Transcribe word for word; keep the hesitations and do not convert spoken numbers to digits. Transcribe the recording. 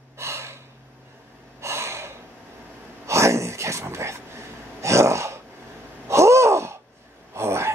I need to catch my breath. Oh, all right.